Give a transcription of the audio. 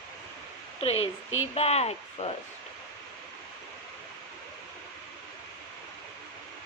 Trace the back first.